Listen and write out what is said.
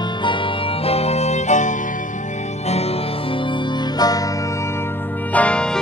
(no speech)